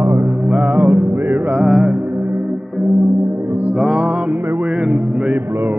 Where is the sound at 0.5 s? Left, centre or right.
Right.